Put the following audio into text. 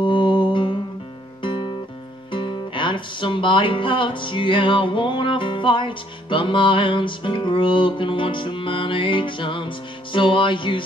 And if somebody hurts you, yeah, I wanna fight, but my hand's been broken one too many times, so I use.